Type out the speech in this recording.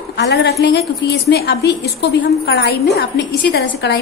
अलग रख लेंगे, क्योंकि इसमें अभी इसको भी हम कढ़ाई में अपने इसी तरह से कढ़ाई।